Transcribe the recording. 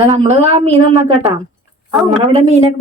നമ്മള് ആ മീൻ നന്നാക്കാട്ടാ. നമ്മളവിടെ മീനൊക്കെ.